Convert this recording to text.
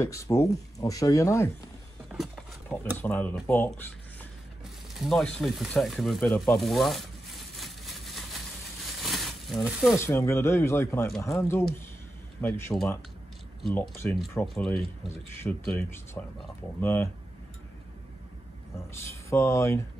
Spool, I'll show you now. Pop this one out of the box. Nicely protected with a bit of bubble wrap. And the first thing I'm going to do is open out the handle, make sure that locks in properly as it should do. Just tighten that up on there. That's fine.